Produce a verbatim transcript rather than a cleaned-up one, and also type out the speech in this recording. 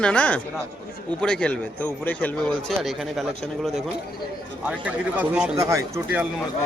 না না উপরে খেলবে তো, উপরে খেলবে বলছে। আর এখানে কালেকশনগুলো দেখুন। আরেকটা গিরিবাজ নব দেখাই চটিয়ালের মধ্যে।